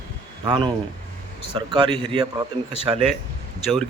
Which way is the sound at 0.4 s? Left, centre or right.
Centre.